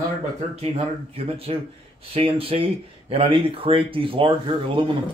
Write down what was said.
By 1300 Genmitsu CNC, and I need to create these larger aluminum